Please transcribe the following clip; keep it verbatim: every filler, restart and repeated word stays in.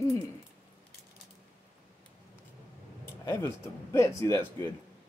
Heavens to Betsy, that's good.